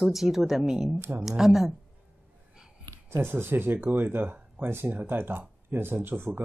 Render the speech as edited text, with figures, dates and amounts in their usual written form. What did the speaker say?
稣基督的名，阿门。再次谢谢各位的关心和代祷，愿神祝福各位。